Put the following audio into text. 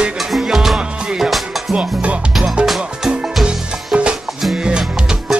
Dion, yeah, buck, buck, buck, buck. Yeah.